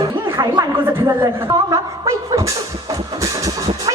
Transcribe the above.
ไขมันกูสะเทือนเลยพร้อมแล้วไม่